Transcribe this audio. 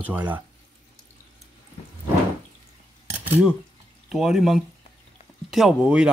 出来啦！哎呦，大你茫跳无位啦。